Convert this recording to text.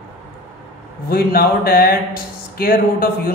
We know that square root of